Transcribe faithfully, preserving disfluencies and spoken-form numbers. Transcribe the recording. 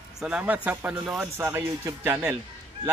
Salamat sa panonood sa aking YouTube channel.